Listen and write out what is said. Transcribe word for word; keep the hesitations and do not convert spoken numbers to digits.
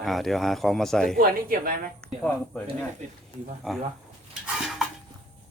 อ่าเดี๋ยวหาของมาใส่ ขวดนี่เก็บไว้ไหม พ่อเปิดง่าย ดีป่ะ อ่ะ ดีป่ะ